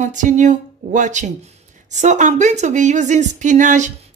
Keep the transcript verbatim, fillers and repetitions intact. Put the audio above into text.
Continue watching. So I'm going to be using spinach.